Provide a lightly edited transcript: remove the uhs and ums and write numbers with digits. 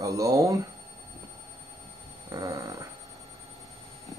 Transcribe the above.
Alone.